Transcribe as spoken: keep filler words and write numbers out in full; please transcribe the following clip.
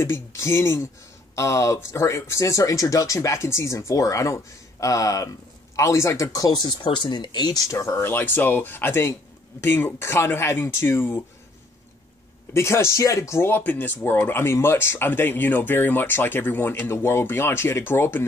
The beginning of her, since her introduction back in season four. I don't, um, Ollie's like the closest person in age to her. Like, so I think being kind of having to, because she had to grow up in this world. I mean, much, I think, you know, very much like everyone in the world beyond, she had to grow up in